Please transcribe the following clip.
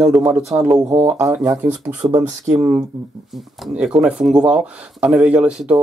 Doma docela dlouho a nějakým způsobem s tím jako nefungoval a nevěděl, jestli to.